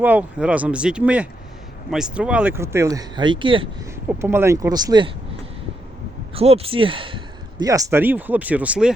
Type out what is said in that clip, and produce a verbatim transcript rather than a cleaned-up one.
Разом з дітьми, майстрували, крутили гайки, помаленьку росли. Хлопці, я старів, хлопці росли.